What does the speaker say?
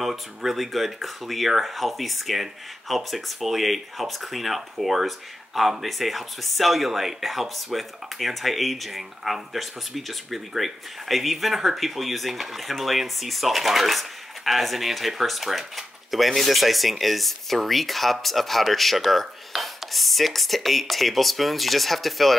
Promotes really good, clear, healthy skin, helps exfoliate, helps clean out pores. They say it helps with cellulite, it helps with anti-aging. They're supposed to be just really great. I've even heard people using the Himalayan sea salt bars as an antiperspirant. The way I made this icing is 3 cups of powdered sugar, 6 to 8 tablespoons. You just have to fill it